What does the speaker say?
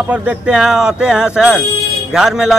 पर देखते हैं, आते हैं सर घर में।